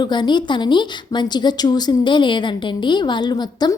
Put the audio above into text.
కానీ తనని మంచిగా చూసిందే లేదంటండి. వాళ్ళు మొత్తం.